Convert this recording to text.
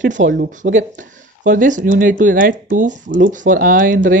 For loops. Okay, for this you need to write two loops for I in range.